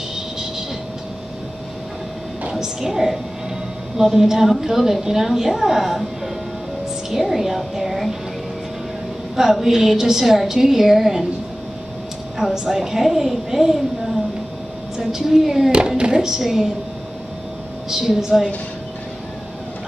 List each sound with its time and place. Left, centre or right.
0.1 s train: centre
2.5 s a woman's voice: centre
7.1 s a woman's voice: centre
9.4 s a woman's voice: centre
12.4 s a woman's voice: centre
16.0 s a woman's voice: centre
17.8 s a woman's voice: centre